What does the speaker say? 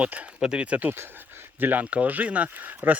От, подивіться, тут ділянка ожина.